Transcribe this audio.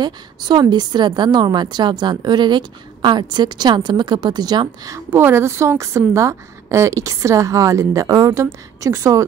Son bir sırada normal trabzan örerek artık çantamı kapatacağım. Bu arada son kısımda iki sıra halinde ördüm. Çünkü